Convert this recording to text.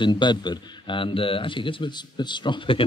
In Bedford, and actually it gets a bit stroppy.